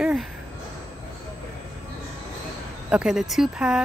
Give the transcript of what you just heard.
Okay, the 2-pack.